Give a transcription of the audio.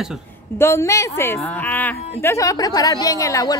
2 meses. Ah, entonces se va a preparar bien el abuelo.